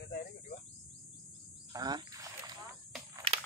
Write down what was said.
Tayo, di ba? Ha?